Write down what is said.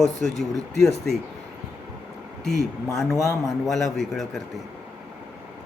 जी वृत्ती असते ती मानवा मानवाला वेगळं करते.